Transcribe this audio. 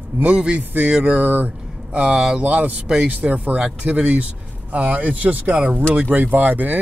Movie theater, a lot of space there for activities. It's just got a really great vibe. And